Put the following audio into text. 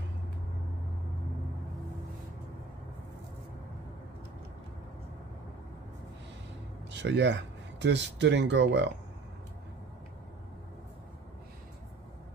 So yeah, this didn't go well.